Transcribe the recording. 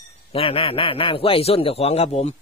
นั่น นั่น นั่น นั่น ควายส้นเจ้าของครับผม